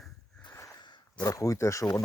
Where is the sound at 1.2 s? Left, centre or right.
Left.